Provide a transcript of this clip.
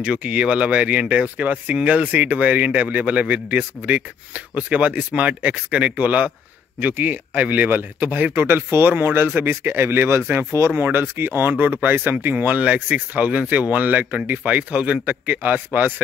जो कि ये वाला वेरिएंट है। उसके बाद single seat variant available है with disc brake. उसके बाद smart x connect वाला जो कि अवेलेबल है। तो भाई टोटल 4 मॉडल्स अभी इसके अवेलेबल्स हैं। 4 मॉडल्स की on road price something 1,06,000 से 1,25,000 तक के आसपास।